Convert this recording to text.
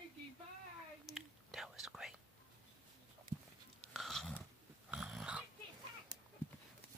That was great.